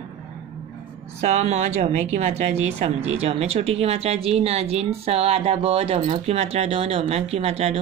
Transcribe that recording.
स म ज में की मात्रा जी समझी, ज में छोटी की मात्रा जी न जिन, स आधा ब द म की मात्रा दो, द म की मात्रा दो।